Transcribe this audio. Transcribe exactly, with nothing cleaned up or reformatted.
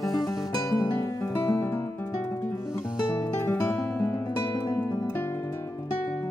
(no speech)